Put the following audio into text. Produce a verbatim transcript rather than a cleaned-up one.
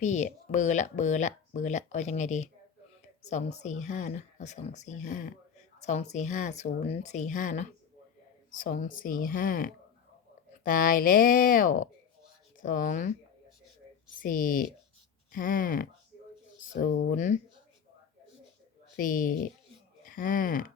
พี่เบอร์ละเบอร์ละเบอร์ละเอายังไงดี สองสี่ห้าเนาะเอาสองสี่ห้าสองสี่ห้าศูนย์สี่ห้าเนาะ สองสี่ห้า ตายแล้ว สอง สี่ ห้า ศูนย์ สี่ ห้า